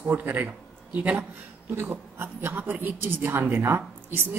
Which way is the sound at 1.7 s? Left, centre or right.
Right.